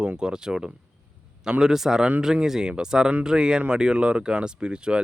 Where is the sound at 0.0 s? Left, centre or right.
Centre.